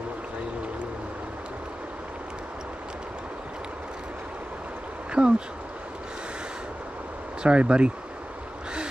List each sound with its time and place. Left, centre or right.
5.2 s speech: centre
7.4 s speech: right